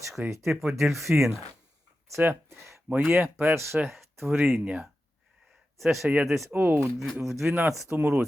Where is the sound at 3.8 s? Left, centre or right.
Centre.